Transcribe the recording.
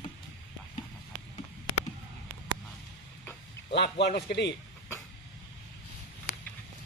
Laku anus kedi.